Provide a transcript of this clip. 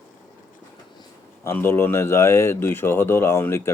আন্দোলনে যায় দুই সহোদর আওয়ামী লীগ।